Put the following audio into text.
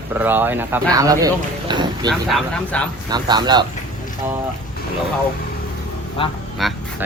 ร้อยนะครับน้ำแล้วพี่ น้ำสามน้ำสาม น้ำสามแล้ว ต่อ ฮัลโหล เอา มา มาใส่